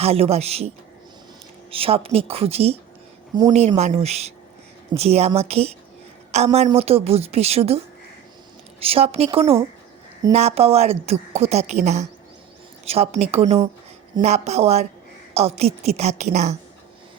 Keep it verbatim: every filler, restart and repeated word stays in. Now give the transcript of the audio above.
ভালোবাসি। স্বপ্নে খুঁজি মনের মানুষ, যে আমাকে আমার মতো বুঝবে শুধু। স্বপ্নে কোনো না পাওয়ার দুঃখ থাকে না, স্বপ্নে কোনো না পাওয়ার অতৃপ্তি থাকে না।